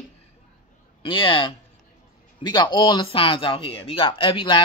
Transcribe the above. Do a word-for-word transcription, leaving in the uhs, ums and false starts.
Yeah. We got all the signs out here. We got every last.